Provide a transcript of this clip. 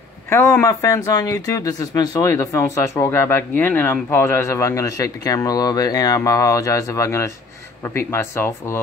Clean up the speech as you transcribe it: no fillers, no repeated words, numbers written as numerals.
Hello, my fans on YouTube. This is Spencer Lee, the film slash world guy, back again, and I apologize if I'm going to shake the camera a little bit, and I apologize if I'm going to repeat myself a little.